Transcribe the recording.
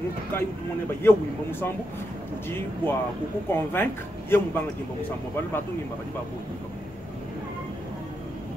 Muntu kayi utu umona eba ye wimba musambu udi bua kuku convaincre ye mubanga dimba musambu, bualu batungimba badi ba bungi.